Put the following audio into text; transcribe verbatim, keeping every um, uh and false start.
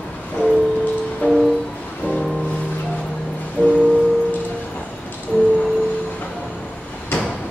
(no speech)